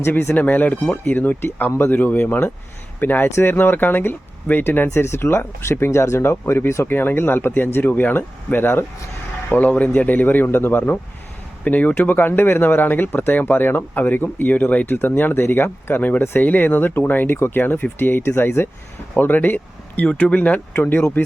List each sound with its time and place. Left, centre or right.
0.0 s speech: left
0.3 s speech: left
20.1 s speech: centre